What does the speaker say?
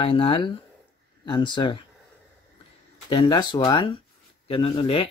Final answer. Then last one, ganun uli.